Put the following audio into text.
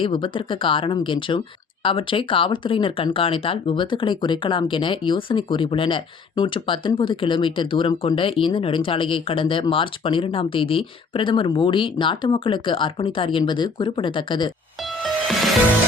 விபத்திற்கு காரணம் என்றும் அவற்றை காவல்துறையினர் கண்காணித்தால் விபத்துகளை குறைக்கலாம் என யோசனை கூறியுள்ளனர். 119 கிலோமீட்டர் தூரம் கொண்ட இந்த நெடுஞ்சாலையை கடந்த மார்ச் 12ஆம் தேதி பிரதமர் மோடி நாட்டு மக்களுக்கு அர்ப்பணித்தார் என்பது குறிப்பிடத்தக்கது.